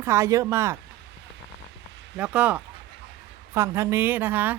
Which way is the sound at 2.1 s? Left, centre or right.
Centre.